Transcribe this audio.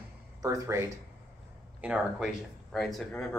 birth rate in our equation, right? So if you remember,